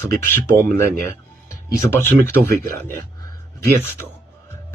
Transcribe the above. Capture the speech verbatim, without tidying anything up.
Sobie przypomnę, nie? I zobaczymy, kto wygra, nie? Wiedz to.